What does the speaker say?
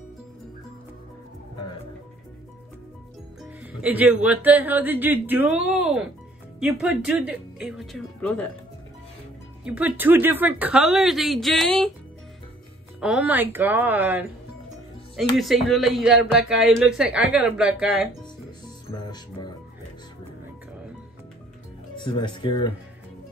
Alright. AJ, what the hell did you do? You put two. Hey, watch out! Blow that. You put two different colors, AJ. Oh my god. And you say you look like you got a black eye. It looks like I got a black eye. This is Smashbox. Oh my god. This is mascara.